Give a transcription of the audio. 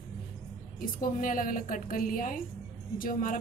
इसको हमने अलग अलग कट कर लिया है। जो हमारा